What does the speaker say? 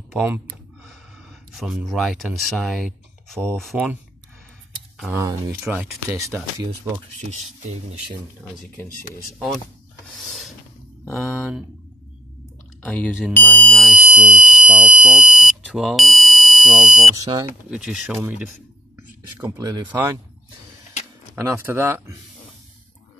Pump from right hand side 4 1, and we try to test that fuse box, which is the ignition, as you can see, is on. And I'm using my nice tool, which is power probe 12 both side, which is showing me the it's completely fine. And after that,